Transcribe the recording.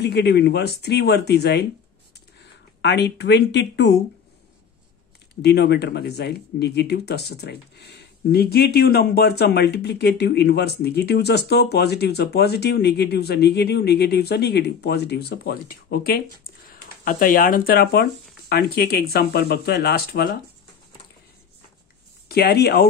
Multiplicative inverse थ्रीवरती जाईल आणि 22 डिनॉमिनेटरमध्ये जाईल, निगेटिव्ह तसंच राहील. निगेटिव्ह नंबरचा मल्टिप्लिकेटिव्ह इन्व्हर्स निगेटिव्हच असतो. पॉझिटिव्हचं positive, निगेटिव्हचं negative, निगेटिव्हचं negative, पॉझिटिव्हचं positive. Okay, आता यानंतर आपण आणखी एक एक्झाम्पल बघतोय, लास्टवाला. Carry out.